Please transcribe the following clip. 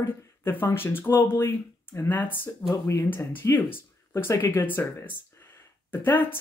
That functions globally, and that's what we intend to use. Looks like a good service. But that